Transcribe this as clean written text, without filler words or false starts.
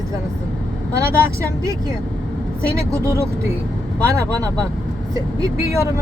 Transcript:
İzlenirsin. Bana da akşam diyor ki seni kuduruk diyor. Bana bak. Bir yorum.